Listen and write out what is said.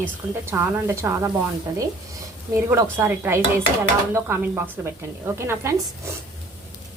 వేసుకుంటే చాలా అంటే చాలా బాగుంటుంది. మీరు కూడా ఒకసారి ట్రై చేసి ఎలా ఉందో కామెంట్ బాక్స్లో పెట్టండి. ఓకేనా ఫ్రెండ్స్?